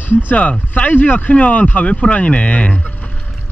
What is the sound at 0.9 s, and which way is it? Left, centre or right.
Speech, left.